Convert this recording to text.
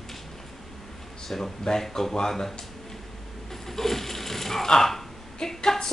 Se lo becco, guarda. Ah, che cazzo?